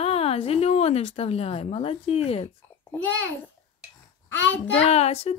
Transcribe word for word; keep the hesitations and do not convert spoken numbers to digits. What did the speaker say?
Зеленый вставляй, молодец. Нет. Это? Да, сюда.